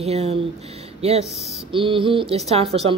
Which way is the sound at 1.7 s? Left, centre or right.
Centre.